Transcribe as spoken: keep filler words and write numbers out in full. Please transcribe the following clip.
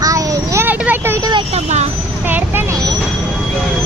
ఇటు పెట్టు, ఇటు పెట్టమ్మా. పెడతానే.